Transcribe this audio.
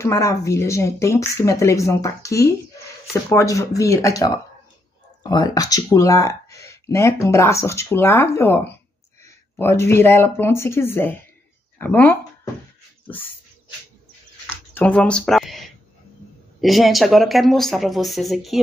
Que maravilha, gente. Tempos que minha televisão tá aqui. Você pode vir aqui, ó. Ó, articular, né? Com braço articulável, ó. Pode virar ela pra onde você quiser, tá bom? Então, vamos pra... Gente, agora eu quero mostrar pra vocês aqui.